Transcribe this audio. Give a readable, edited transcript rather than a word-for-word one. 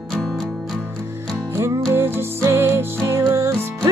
And did you say she was